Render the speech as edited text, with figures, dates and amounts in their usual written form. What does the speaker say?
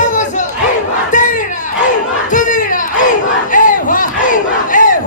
때리라! 두드리라! 에화! 에화!